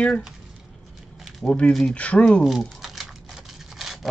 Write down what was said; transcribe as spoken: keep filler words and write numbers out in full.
Here will be the true.